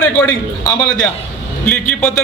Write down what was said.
Recording आम्हाला द्या, लेखी पत्र.